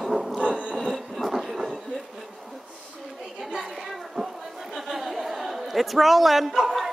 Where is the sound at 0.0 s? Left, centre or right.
Centre.